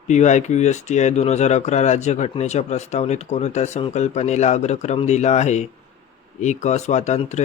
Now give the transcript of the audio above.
PYQ STI 2011. राज्यघटनेच्या प्रस्तावनेत कोणत्या संकल्पनेला अग्रक्रम दिला आहे? 1. स्वातंत्र्य.